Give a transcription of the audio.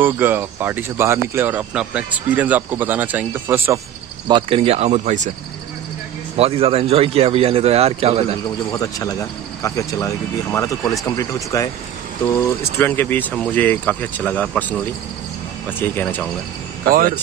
लोग पार्टी से बाहर निकले और अपना अपना एक्सपीरियंस आपको बताना चाहेंगे। तो फर्स्ट ऑफ बात करेंगे आमद भाई से। बहुत ही ज़्यादा एंजॉय किया भैया ने तो यार, क्या बताएं। मुझे बहुत अच्छा लगा, काफ़ी अच्छा लगा, क्योंकि हमारा तो कॉलेज कंप्लीट हो चुका है, तो स्टूडेंट के बीच हम मुझे काफ़ी अच्छा लगा पर्सनली, बस यही कहना चाहूँगा। और।